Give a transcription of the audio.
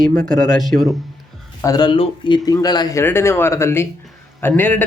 ಮಕರ ರಾಶಿಯವರು. ಅದರಲ್ಲೂ ಈ ತಿಂಗಳ ಎರಡನೇ ವಾರದಲ್ಲಿ 12.